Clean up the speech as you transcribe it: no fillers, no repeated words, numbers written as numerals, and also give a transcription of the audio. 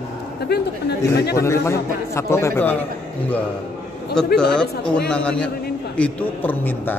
Tapi untuk penertibannya kan Penerimanya Satpol PP, Pak? Enggak. Tetap kewenangannya itu permintaan.